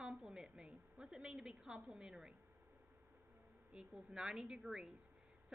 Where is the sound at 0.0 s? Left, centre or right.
Centre.